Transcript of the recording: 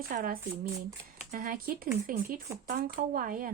ชาวราศีมีนนะคะคิดถึงสิ่งที่ถูกต้องเข้าไว้อะ